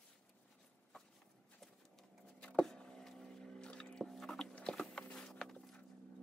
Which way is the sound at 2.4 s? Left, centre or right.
Centre.